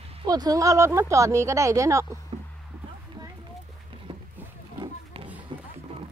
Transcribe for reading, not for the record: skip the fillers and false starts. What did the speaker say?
พูดถึงเอารถมาจอดนี่ก็ได้เด้เนาะ